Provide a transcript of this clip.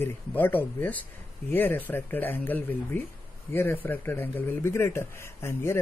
But obvious ये refracted angle will be greater and ये।